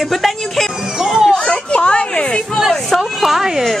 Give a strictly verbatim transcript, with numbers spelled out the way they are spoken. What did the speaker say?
But then you came. So quiet. So quiet.